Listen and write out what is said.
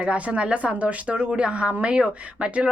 പ്രകാശം നല്ല സന്തോഷത്തോടു കൂടി അമ്മയോ മറ്റുള്ള.